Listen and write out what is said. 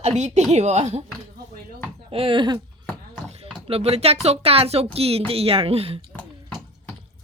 อลีติบ่วะ เออ เราบ่ได้จักสงกรานต์สงกีนจะอีหยัง